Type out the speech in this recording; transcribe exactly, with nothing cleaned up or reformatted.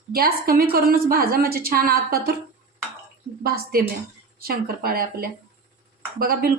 Gas कमी करूनच भाजा, म्हणजे छान आतपातूर भाजते मी शंकरपाळ्या आपल्या. बघा, बिलकुल.